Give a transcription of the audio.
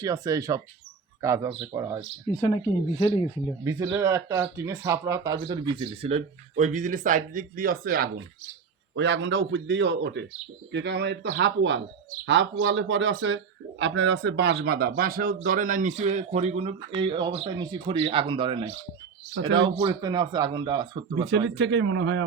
আছে, এইসব কাজ আছে করা হয়েছে। পিছনে কি বিছেলি গেছিল? বিজলির একটা টিনের ছাপড়া, তার ভিতরে বিজলি ছিল। ওই বিজলির চারিদিক দিয়ে আছে আগুন, ওই আগুনটা উপর দিয়ে ওঠে। কে কারণে এটা তো হাফ ওয়াল, হাফ ওয়ালে পরে আছে আপনার আছে বাঁশ বাঁধা, বাঁশেও ধরে নাই, নিচে খড়ি কোনো এই অবস্থায় নিচে খড়ি আগুন ধরে নাই, এটা উপরে টেনে আছে আগুনটা সত্য। বিচেলির থেকেই মনে হয়।